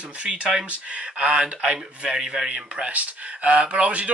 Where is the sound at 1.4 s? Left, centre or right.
Centre.